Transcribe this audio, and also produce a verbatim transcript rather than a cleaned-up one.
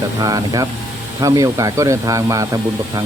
ศรัทธานะครับ ถ้ามีโอกาสก็เดินทางมาทำบุญกับทาง